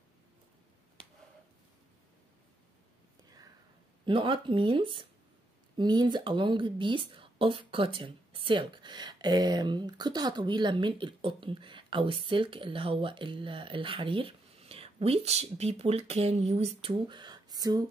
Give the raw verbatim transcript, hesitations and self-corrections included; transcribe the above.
نقط means means a long piece of cotton silk، قطعة طويلة من القطن أو السلك اللي هو الحرير، which people can use to sew.